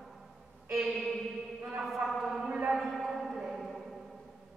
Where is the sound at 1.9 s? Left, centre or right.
Centre.